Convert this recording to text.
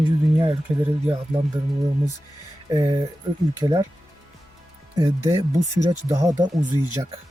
Dünya ülkeleri diye adlandırdığımız ülkeler de bu süreç daha da uzayacak.